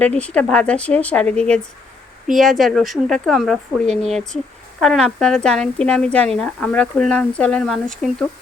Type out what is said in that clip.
Already সেটা ভাজা শেষ। আর এদিকে পেঁয়াজ আর রসুনটাকেও আমরা ফুরিয়ে নিয়েছি, কারণ আপনারা জানেন কিনা আমি জানি না, আমরা খুলনা অঞ্চলের মানুষ কিন্তু।